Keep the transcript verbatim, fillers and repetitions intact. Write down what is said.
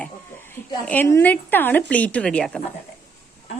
എന്നിട്ടാണ് പ്ലീറ്റ് റെഡിയാക്കുന്നത്.